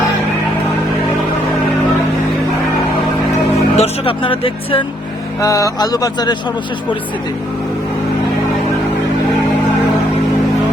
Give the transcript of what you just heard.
দর্শক, আপনারা দেখছেন আলু বাজারের সর্বশেষ পরিস্থিতি।